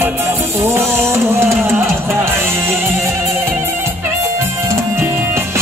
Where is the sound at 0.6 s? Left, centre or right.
Right.